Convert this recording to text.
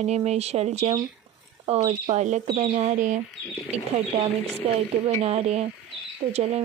में शलजम और पालक बना रहे हैं, इकट्ठा मिक्स करके बना रहे हैं। तो चलें।